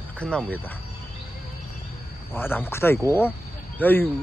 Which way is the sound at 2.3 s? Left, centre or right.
Centre.